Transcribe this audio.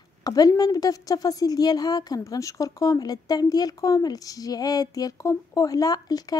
قبل ما نبدا في التفاصيل ديالها كنبغي نشكركم على الدعم ديالكم، على التشجيعات ديالكم وعلى.